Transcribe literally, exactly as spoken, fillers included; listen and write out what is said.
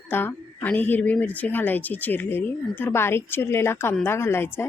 आणि हिरवी मिरची घालायची चिरलेली. नंतर बारीक चिरलेला कांदा घालायचा आहे.